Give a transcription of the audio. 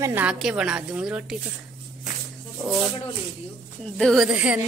मैं नहा के बना दूंगी रोटी तो। और दूध।